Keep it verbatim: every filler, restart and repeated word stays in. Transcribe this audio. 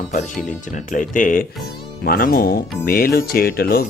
పరిశీలించినట్లయితే మనము మేలు చేయుటలో.